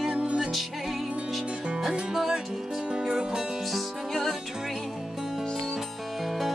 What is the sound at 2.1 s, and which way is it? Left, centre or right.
Music, centre.